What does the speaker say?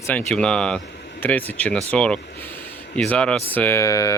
Центів на 30 чи на 40. І зараз.